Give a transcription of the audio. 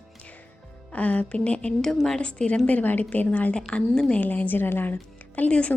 പിന്നെ എന്റെ ഉമ്മയുടെ സ്ഥിരം പരിപാടി പെരുന്നാളുടെ അന്ന് മേലാഞ്ചിടലാണ്. തലേ ദിവസം.